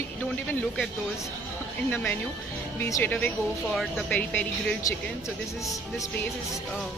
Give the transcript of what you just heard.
Don't even look at those in the menu. We straight away go for the PeriPeri grilled chicken. So this place is